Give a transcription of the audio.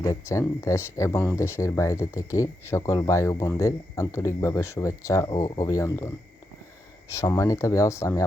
দেখছেন দেশ এবং দেশের বাইরে থেকে সকল ভাই ও বোনদের আন্তরিকভাবে শুভেচ্ছা ও অভিনন্দন। সম্মানিত ভিউয়ার্স, আমি।